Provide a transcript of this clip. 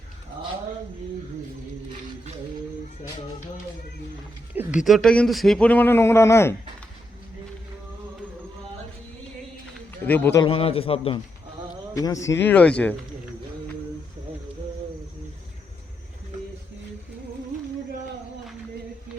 এর ভিতরটা কিন্তু সেই পরিমাণে নোংরা নয়। এদিকে বোতল ভাঙা আছে, সাবধান। এখানে সিঁড়ি রয়েছে।